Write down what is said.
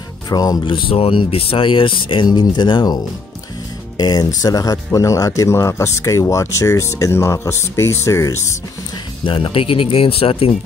From Luzon, Visayas, and Mindanao. And sa lahat po ng ating mga ka-Sky Watchers and mga ka-Spacers na nakikinig ngayon sa ating